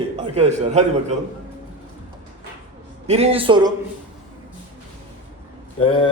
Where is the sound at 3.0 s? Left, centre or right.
Right.